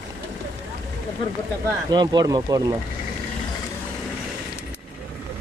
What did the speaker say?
Pepper போட்டப்பா? ஆ, போடுமா போடுமா.